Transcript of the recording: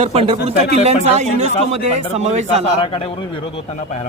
तर पंढरपूरच्या किल्ल्यांचा युनेस्कोमध्ये समावेश झाला. आराखड्यावरून विरोध होताना पाहायला.